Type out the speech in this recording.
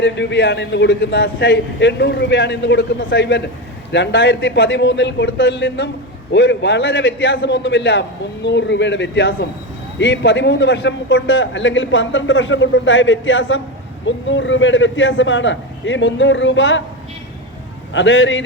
രൂപയാണ് ഇന്ന് കൊടുക്കുന്ന, 800 രൂപയാണ് ഇന്ന് കൊടുക്കുന്ന സ്റ്റൈപ്പൻഡ്. 2013-ൽ കൊടുത്തതിൽ നിന്നും ഒരു വളരെ വ്യത്യാസമൊന്നുമില്ല, 300 രൂപയുടെ വ്യത്യാസം. ഈ 13 വർഷം കൊണ്ട് അല്ലെങ്കിൽ 12 വർഷം കൊണ്ടുണ്ടായ വ്യത്യാസം 300 രൂപയുടെ വ്യത്യാസമാണ്. ഈ 300 രൂപ അതേ രീതി.